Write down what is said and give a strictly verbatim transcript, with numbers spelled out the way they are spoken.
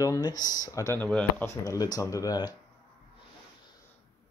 On this, I don't know where, I think the lid's under there.